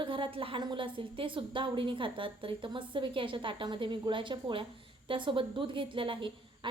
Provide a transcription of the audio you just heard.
घरात लहान मुलं असतील ते सुद्धा आवडीने खातात. तर इथं मस्तपैकी अशा ताटामध्ये मी गुळाच्या पोळ्या, त्यासोबत दूध घेतलेलं आहे.